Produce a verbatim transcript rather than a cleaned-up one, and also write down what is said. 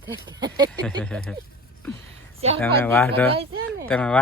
તમે વાઢો, તમે.